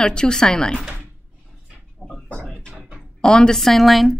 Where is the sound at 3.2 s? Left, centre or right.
Centre.